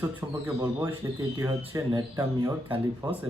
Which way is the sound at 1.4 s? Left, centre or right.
Right.